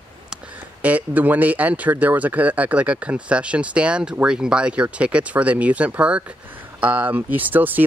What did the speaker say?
When they entered, there was a concession stand where you can buy like your tickets for the amusement park. You still see